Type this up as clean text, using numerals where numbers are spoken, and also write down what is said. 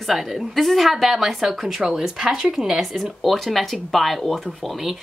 Excited. This is how bad my self-control is. Patrick Ness is an automatic buy author for me.